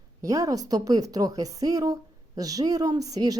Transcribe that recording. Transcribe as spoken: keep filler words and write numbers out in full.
Я розтопив трохи сиру з жиром свіже.